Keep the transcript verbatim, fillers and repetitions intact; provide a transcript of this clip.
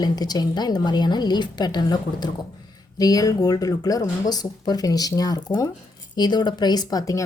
Length chain தான். இந்த மாதிரியான லீஃப் பேட்டர்னில் கொடுத்துருக்கோம். ரியல் கோல்டு லுக்கில் ரொம்ப சூப்பர் ஃபினிஷிங்காக இருக்கும். இதோட ப்ரைஸ் பார்த்தீங்க.